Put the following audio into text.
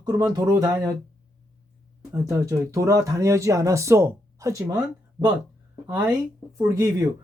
밖으로만 돌아다녀지 않았어. 하지만 but I forgive you.